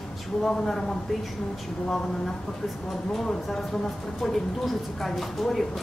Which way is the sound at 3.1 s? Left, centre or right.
Centre.